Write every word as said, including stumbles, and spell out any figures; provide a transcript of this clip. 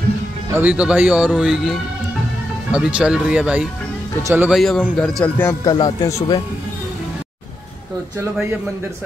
अभी तो भाई और होएगी, अभी चल रही है भाई। तो चलो भाई अब हम घर चलते हैं, अब कल आते हैं सुबह। तो चलो भाई अब मंदिर से।